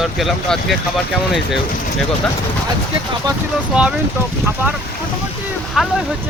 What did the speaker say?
খেলাম। তো আজকে খাবার কেমন হয়েছে কথা? আজকে খাবার ছিল সোয়াবিন, তো খাবার মোটামুটি ভালোই হয়েছে।